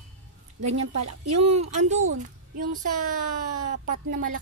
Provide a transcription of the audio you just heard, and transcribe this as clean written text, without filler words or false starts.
Ganyan pala. Yung andun, yung sa pot na malaki.